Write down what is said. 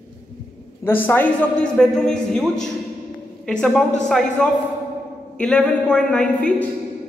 The size of this bedroom is huge. It's about the size of 11.9 feet.